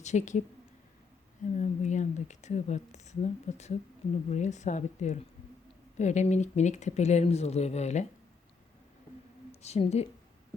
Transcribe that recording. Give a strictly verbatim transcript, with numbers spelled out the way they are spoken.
Çekip hemen bu yandaki tığ battısına batıp bunu buraya sabitliyorum. Böyle minik minik tepelerimiz oluyor böyle. Şimdi.